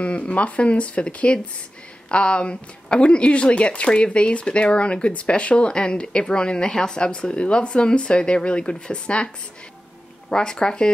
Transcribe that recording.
Muffins for the kids. I wouldn't usually get three of these, but they were on a good special and everyone in the house absolutely loves them, so they're really good for snacks. Rice crackers.